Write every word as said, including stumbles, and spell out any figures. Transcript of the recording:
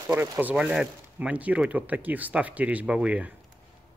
Которая позволяет монтировать вот такие вставки резьбовые.